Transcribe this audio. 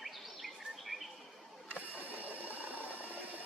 (no speech)